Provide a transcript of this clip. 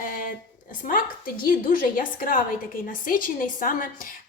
Смак тоді дуже яскравий, такий насичений саме.